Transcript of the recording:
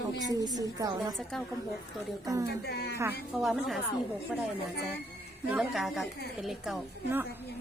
6449 เนาะ น่าจะ9กับ6ตัวเดียวกัน ค่ะ เพราะว่ามันหา46ก็ได้นะจะตีลังกากับเป็นเลขเก้า เนาะ